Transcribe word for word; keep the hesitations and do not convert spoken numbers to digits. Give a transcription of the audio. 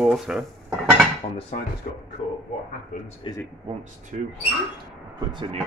Water on the side that's got cut, what happens is it wants to put in the